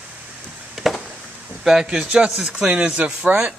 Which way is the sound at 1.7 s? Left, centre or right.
Centre.